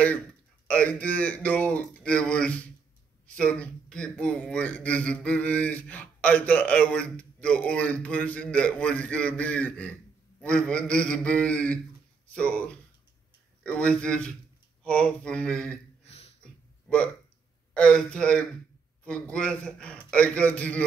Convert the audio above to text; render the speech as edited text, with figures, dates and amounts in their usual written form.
I didn't know there was some people with disabilities. I thought I was the only person that was gonna be with a disability. So it was just hard for me. But as time progressed, I got to know.